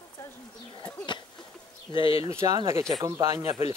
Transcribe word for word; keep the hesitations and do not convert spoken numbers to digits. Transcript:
Lei è Luciana che ci accompagna per le